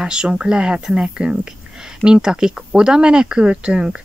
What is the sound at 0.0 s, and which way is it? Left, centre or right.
Speech, centre.